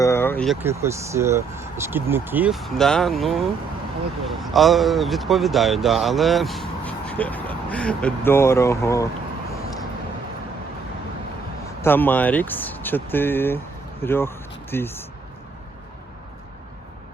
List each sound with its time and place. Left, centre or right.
0.0 s speech: centre
11.8 s speech: centre